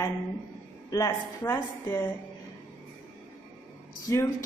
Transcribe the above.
And let's press the zoom.